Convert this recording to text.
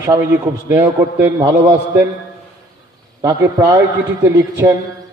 স্বামীজি খুব স্নেহ করতেন, ভালোবাসতেন। তাকে প্রায় চিঠিতে লিখছেন।